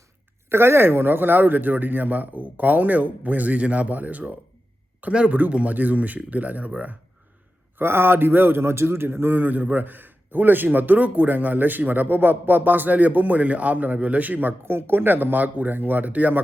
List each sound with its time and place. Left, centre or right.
0.5 s a man's voice: right
7.8 s a man's voice: right
14.6 s a man's voice: right